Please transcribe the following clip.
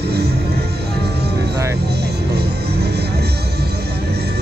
Zai.